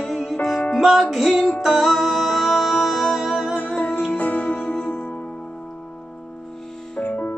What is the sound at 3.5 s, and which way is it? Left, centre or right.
Music, left.